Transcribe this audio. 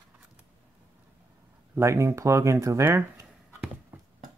Lightning plug into there.